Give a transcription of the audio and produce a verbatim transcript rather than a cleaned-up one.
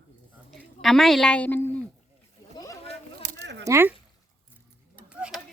เอาไม้ไล่มันนะ.